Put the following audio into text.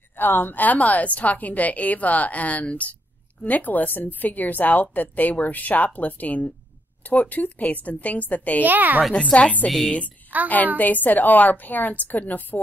Emma is talking to Ava and Nicholas and figures out that they were shoplifting toothpaste and things that they necessities. And they said, oh, our parents couldn't afford.